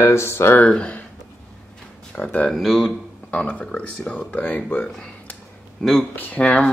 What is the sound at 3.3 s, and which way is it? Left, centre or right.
Speech, left.